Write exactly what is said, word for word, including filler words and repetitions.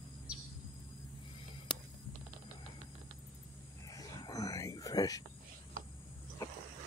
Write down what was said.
All right, fish.